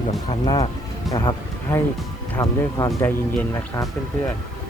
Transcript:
สำคัญมากนะครับ ให้ทำด้วยความใจเย็นๆนะครับเพื่อนๆ